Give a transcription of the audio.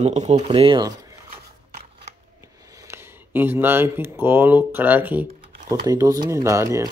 Nunca comprei, ó. Snipe, Colo, Crack. Contém 12 unidades.